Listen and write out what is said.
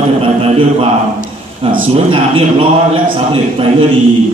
จะไปด้วยความ สวยงามเรียบร้อยและสำเร็จไปด้วยดี